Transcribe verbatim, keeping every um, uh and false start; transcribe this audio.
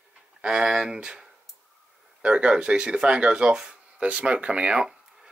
And there it goes. So you see the fan goes off, there's smoke coming out.